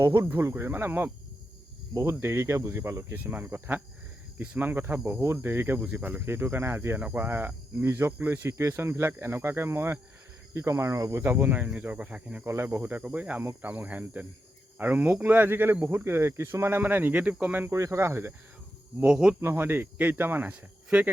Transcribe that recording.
বহুত ভুল কৰিলোঁ। মানে মই বহুত দেৰিকৈ বুজি পালোঁ কিছুমান কথা, কিছুমান কথা বহুত দেৰিকৈ বুজি পালোঁ। সেইটো কাৰণে আজি এনেকুৱা নিজক লৈ চিটুৱেশ্যনবিলাক এনেকুৱাকৈ মই কি ক'ম আৰু, বুজাব নোৱাৰিম। নিজৰ কথাখিনি ক'লে বহুতে ক'ব এই আমুক তামুক হেন তেন। আৰু মোক লৈ আজিকালি বহুত কিছুমানে মানে নিগেটিভ কমেণ্ট কৰি থকা হৈছে। বহুত নহয় দেই, কেইটামান আছে ফেক।